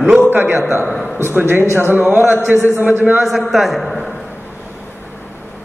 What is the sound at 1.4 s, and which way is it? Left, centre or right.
Speech, right.